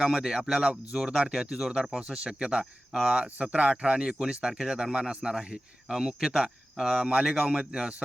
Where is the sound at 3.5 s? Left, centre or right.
Right.